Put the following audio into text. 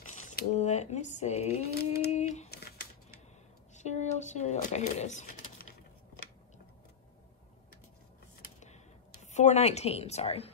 Let me see. Cereal, cereal. Okay, here it is. 4.19, sorry.